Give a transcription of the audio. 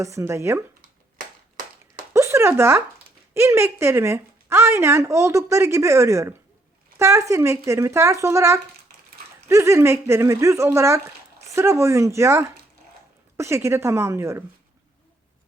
Sırasındayım. Bu sırada ilmeklerimi aynen oldukları gibi örüyorum. Ters ilmeklerimi ters olarak, düz ilmeklerimi düz olarak sıra boyunca bu şekilde tamamlıyorum.